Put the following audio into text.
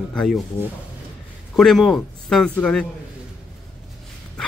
対応法。これもスタンスがね、